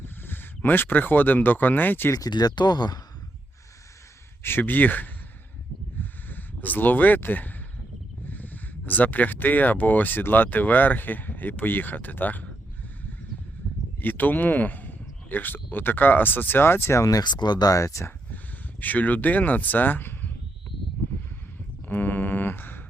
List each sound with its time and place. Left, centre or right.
0.0 s speech: left
2.1 s speech: left
4.4 s speech: left
6.0 s a sound: left
8.3 s speech: left
14.0 s speech: left
17.1 s speech: left
18.8 s speech: left
21.8 s a sound: left